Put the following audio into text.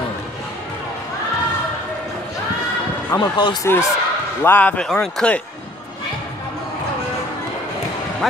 I'm gonna post this live and uncut. My